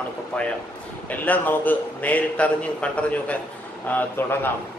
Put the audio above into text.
പപ്പായ. എല്ലാം നമുക്ക് നേരിട്ടറിഞ്ഞും കണ്ടറിഞ്ഞുമൊക്കെ തുടങ്ങാം.